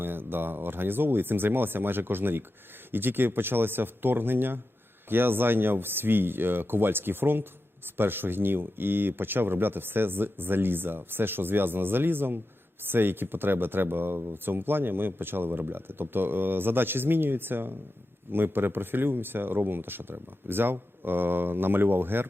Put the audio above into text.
Ми, да, організовували і цим займалися майже кожен рік. І тільки почалося вторгнення, я зайняв свій ковальський фронт з перших днів і почав виробляти все з заліза. Все, що зв'язано з залізом, все, які потреби треба в цьому плані, ми почали виробляти. Тобто задачі змінюються, ми перепрофілюємося, робимо те, що треба. Взяв, намалював герб.